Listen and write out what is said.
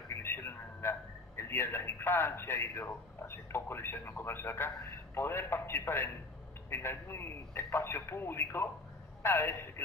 Que lo hicieron en el Día de las Infancias y hace poco lo hicieron en un comercio de acá, poder participar en algún espacio público, nada, es.